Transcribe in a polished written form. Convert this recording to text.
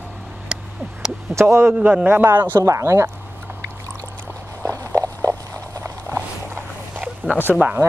Chỗ gần ngã ba Đặng Xuân Bảng anh ạ. Đặng Xuân Bảng.